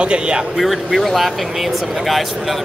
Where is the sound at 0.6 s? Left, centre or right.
Centre.